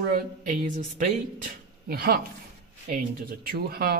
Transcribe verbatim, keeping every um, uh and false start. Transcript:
Is split in half, and the two halves.